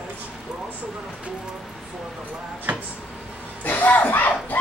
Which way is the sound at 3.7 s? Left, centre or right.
Left.